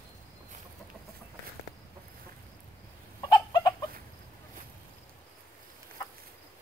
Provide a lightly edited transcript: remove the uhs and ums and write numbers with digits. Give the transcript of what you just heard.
(no speech)